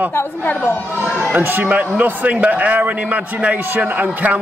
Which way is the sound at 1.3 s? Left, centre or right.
Right.